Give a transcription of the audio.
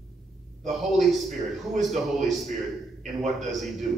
The Holy Spirit. Who is the Holy Spirit and what does he do?